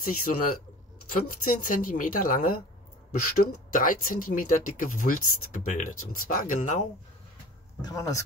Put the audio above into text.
Sich so eine 15 cm lange, bestimmt 3 cm dicke Wulst gebildet. Und zwar genau, kann man das